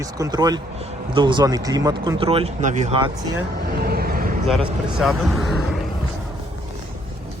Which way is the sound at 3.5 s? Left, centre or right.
Right.